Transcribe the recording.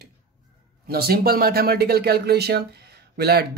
Now simple mathematical calculation, we'll add.